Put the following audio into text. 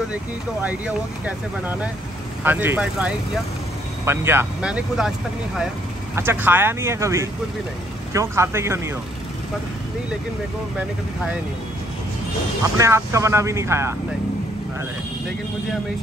देखी तो आइडिया हुआ कि कैसे बनाना है। हाँ जी। एक बार ट्राई किया, बन गया। मैंने खुद आज तक नहीं खाया। अच्छा, खाया नहीं है कभी? बिल्कुल भी नहीं। क्यों खाते क्यों नहीं हो? पता नहीं, लेकिन मेरे को, मैंने कभी खाया नहीं। अपने हाथ का बना भी नहीं खाया? नहीं। अरे। लेकिन मुझे हमेशा।